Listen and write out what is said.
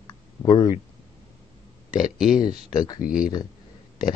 Word that is the creator that